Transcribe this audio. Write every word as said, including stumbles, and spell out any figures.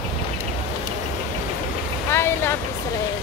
I love Israel.